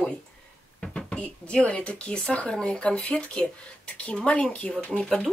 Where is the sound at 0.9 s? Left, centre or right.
Centre.